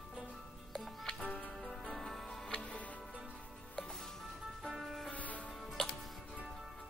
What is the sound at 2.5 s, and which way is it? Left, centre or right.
Music, left.